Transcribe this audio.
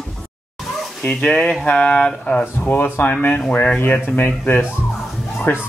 PJ had a school assignment where he had to make this